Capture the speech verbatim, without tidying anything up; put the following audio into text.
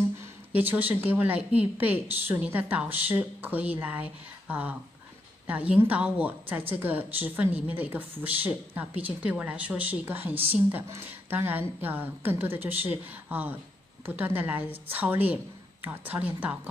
也求神给我来预备属灵的导师，可以来啊啊引导我在这个职分里面的一个服侍。那毕竟对我来说是一个很新的，当然呃更多的就是呃不断的来操练啊操练祷告。